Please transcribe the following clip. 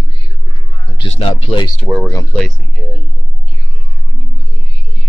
Just not placed where we're going to place it yet.